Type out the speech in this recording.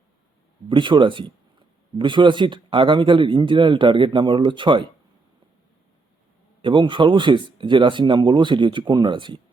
বৃষ রাশি। বৃষ রাশির আগামীকালের in general target number হলো 6। এবং সর্বশেষ যে রাশির নাম বলবো সেটি হচ্ছে কন্যা রাশি।